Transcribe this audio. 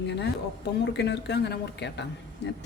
ഇങ്ങനെ ഒപ്പം മുറിക്കണവർക്ക് അങ്ങനെ മുറിക്കാട്ടോ. ഞാൻ.